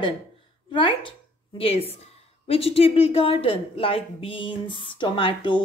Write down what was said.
Right? Yes. Vegetable garden like beans, tomato,